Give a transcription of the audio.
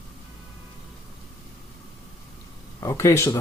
Okay, so the